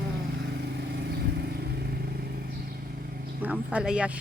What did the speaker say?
Mga ampalaya.